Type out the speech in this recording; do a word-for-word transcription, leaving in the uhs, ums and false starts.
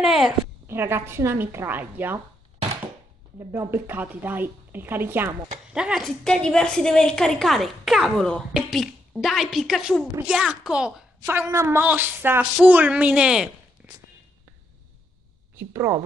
Nerf. Ragazzi, una mitraglia. Li abbiamo beccati, dai, ricarichiamo. Ragazzi, Teddy Bear si deve ricaricare, cavolo! E Pi- dai, Pikachu ubriaco, fai una mossa, fulmine! Ci prova.